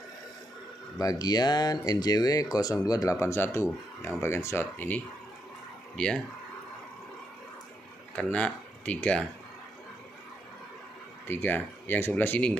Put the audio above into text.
Bagian NJW 0281 yang bagian short ini dia kena 3. 3. Yang sebelah sini.